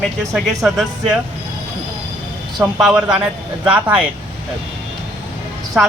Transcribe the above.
सगळे सदस्य संपावर जात आहेत.